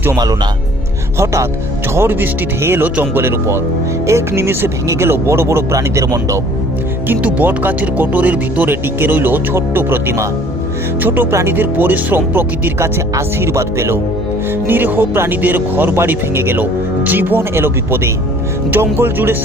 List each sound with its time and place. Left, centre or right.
1.2 s speech: right
2.0 s speech: right
7.1 s speech: right
11.3 s speech: right
11.5 s speech: right
13.1 s speech: right
14.7 s speech: right